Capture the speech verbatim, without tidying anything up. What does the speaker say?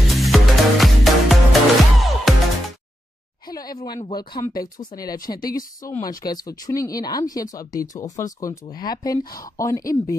Hello everyone, welcome back to Sunny Live Channel. Thank you so much guys for tuning in. I'm here to update you of what's going to happen on Imbewu.